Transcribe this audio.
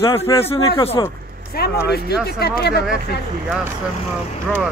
Znaš predsednika svog? Samo listike kad treba. Ja sam ovde leteći, ja sam prolaznik.